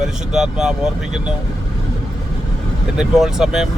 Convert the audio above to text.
പരിശുദ്ധാത്മാവ് ഓർപ്പിക്കുന്നു. ഇന്നിപ്പോൾ സമയം